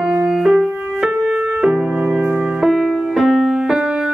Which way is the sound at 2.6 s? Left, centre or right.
Centre.